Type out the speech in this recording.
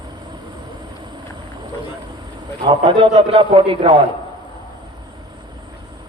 ఆ 10వ జతగా పోటీకి రావాలి.